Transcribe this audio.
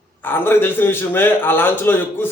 అందరికీ తెలిసిన విషయమే, ఆ లాంచ్లో ఎక్కువ.